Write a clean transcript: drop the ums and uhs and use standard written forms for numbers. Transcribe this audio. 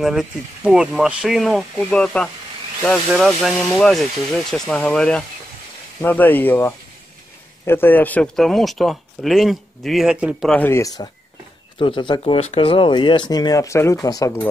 Налетит под машину куда-то. Каждый раз за ним лазить уже, честно говоря, надоело. Это я все к тому, что лень — двигатель прогресса. Кто-то такое сказал, и я с ними абсолютно согласен.